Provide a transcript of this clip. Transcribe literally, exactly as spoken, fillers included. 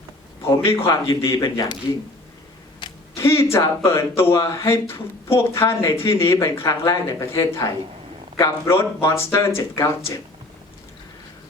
ผมมีความยินดีเป็นอย่างยิ่ง ที่จะเปิดตัวให้พวกท่านในที่นี้เป็นครั้งแรกในประเทศไทย กับรถ Monster เจ็ดเก้าเจ็ด